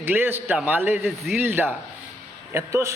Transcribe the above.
গ্লেজটা, মালের যে জিলটা এত।